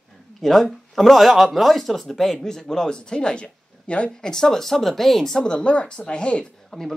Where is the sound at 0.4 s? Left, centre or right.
Centre; by 4.1 s left.